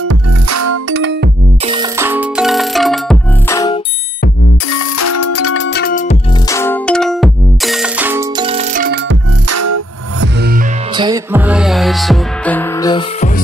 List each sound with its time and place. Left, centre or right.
0.1 s music: right
0.8 s music: right
1.7 s music: centre
4.7 s music: left
6.5 s music: centre; by 9.0 s right
9.5 s music: right
10.2 s music: right
11.0 s music: centre